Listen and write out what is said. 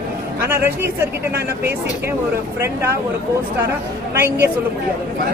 ஆனா ரஜினி சார் கிட்ட நான் என்ன பேசியிருக்கேன், ஒரு ஃப்ரெண்டா ஒரு கோஸ்டாரா நான் இங்கே சொல்ல முடியாது.